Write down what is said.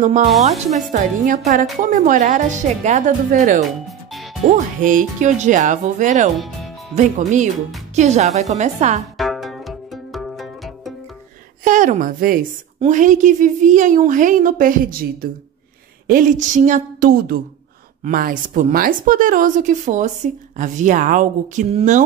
Uma ótima historinha para comemorar a chegada do verão. O rei que odiava o verão. Vem comigo, que já vai começar. Era uma vez um rei que vivia em um reino perdido. Ele tinha tudo, mas por mais poderoso que fosse, havia algo que não